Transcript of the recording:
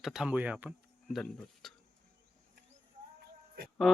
आता थांबूया आपण. धन्यवाद.